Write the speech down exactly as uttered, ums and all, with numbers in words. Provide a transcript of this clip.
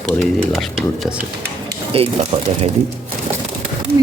পরে এই যে লাশ উঠতেছে, এই পাখা দেখাই দিই।